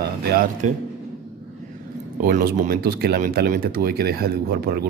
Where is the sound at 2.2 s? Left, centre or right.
Right.